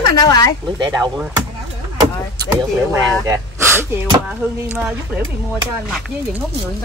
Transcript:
Anh đâu rồi? Biết để đâu nữa. Để chiều kìa. Để chiều Hương đi giúp Liễu đi mua cho anh Mập với Dựng Hút người.